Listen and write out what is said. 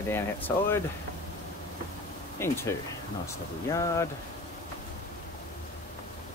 Down outside into a nice little yard.